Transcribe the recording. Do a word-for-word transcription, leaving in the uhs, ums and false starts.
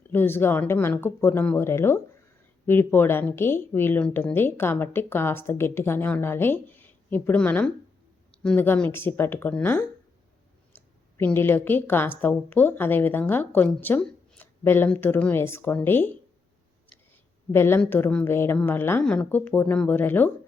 లూజ్గా ఉంటే మనకు పూర్ణం బూరెలు విడిపోవడానికి వీలుంటుంది కాబట్టి కాస్త గట్టిగానే ఉండాలి. ఇప్పుడు మనం ముందుగా మిక్సీ పట్టుకున్న పిండిలోకి కాస్త ఉప్పు, అదేవిధంగా కొంచెం బెల్లం తురుము వేసుకోండి. బెల్లం తురుము వేయడం వల్ల మనకు పూర్ణం బూరెలు.